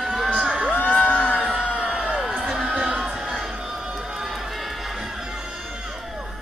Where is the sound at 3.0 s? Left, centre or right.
Centre.